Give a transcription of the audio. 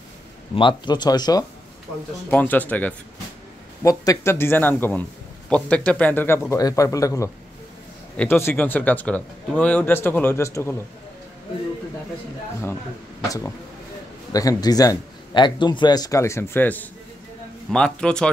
মাত্র 650 টাকা। প্রত্যেকটা ডিজাইন আনকমন, প্রত্যেকটা প্যান্টের কাপড়। এই পার্পলটা খোলো, এটাও সিকোয়েন্সের কাজ করা। তুমি ওই ড্রেসটা খোলো, ওই ড্রেসটা খোলো। হ্যাঁ আচ্ছা, দেখেন ডিজাইন একদম fresh collection, fresh, মাত্র 6।